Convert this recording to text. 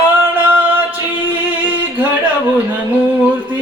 प्राणाची घडवून मूर्ती.